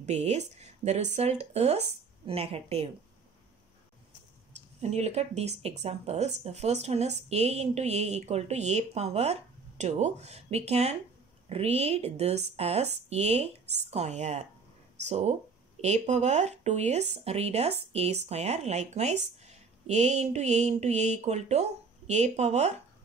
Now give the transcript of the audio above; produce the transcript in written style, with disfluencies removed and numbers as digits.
Base, the result is negative. When you look at these examples, the first one is a into a equal to a power 2. We can read this as a square. So a power 2 is read as a square. Likewise, a into a into a equal to a power